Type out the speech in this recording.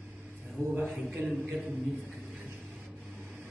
فهو بقى هيتكلم جاته منين فكرة الخشب؟